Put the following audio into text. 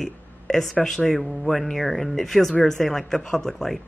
Especially when you're in, it feels weird saying like the public light.